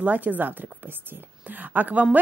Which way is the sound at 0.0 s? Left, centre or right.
Right.